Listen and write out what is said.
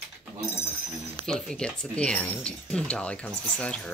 Fifi gets at the end. Dolly comes beside her.